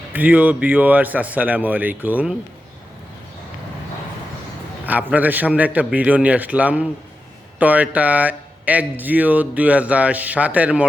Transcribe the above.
প্রিয় ভিউয়ার্স, আসসালামু আলাইকুম। আপনাদের সামনে একটা ভিডিও নিয়ে আসলাম, টয়োটা এক্সিও 2007-এর।